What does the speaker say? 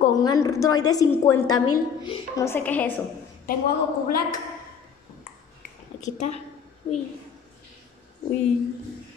Con un Android de 50.000. No sé qué es eso. Tengo a Goku Black. Aquí está. Uy. Uy.